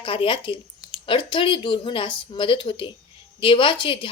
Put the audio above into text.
कार्यातील अडथळे दूर होण्यास मदत होते. देवाचे.